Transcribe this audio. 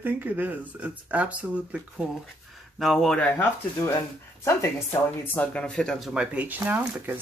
Think it is. It's absolutely cool. Now what I have to do, and something is telling me it's not going to fit onto my page now because